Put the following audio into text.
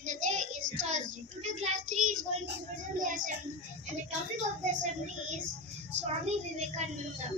The day is Thursday. Today class 3 is going to present the assembly, and the topic of the assembly is Swami Vivekananda.